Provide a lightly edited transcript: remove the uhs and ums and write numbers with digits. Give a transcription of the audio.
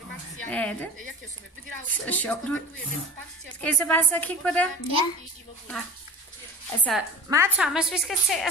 Hvad er det? Det ser sjovt ud. Skal I så bare sidde og kigge på det? Ja. Ja. Altså, mig og Thomas, vi skal til at